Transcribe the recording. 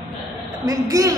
من جيل.